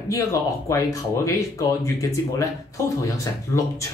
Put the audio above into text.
呢一個樂季頭嗰幾個月嘅節目咧，total 有成六場。